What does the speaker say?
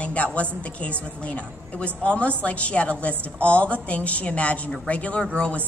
That wasn't the case with Lena. It was almost like she had a list of all the things she imagined a regular girl was.